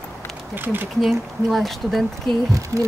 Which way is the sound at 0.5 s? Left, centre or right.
Right.